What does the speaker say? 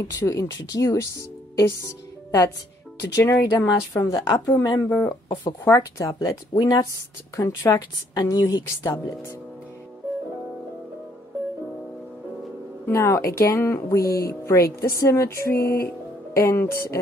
To introduce is that to generate a mass from the upper member of a quark doublet, we must contract a new Higgs doublet. Now again we break the symmetry and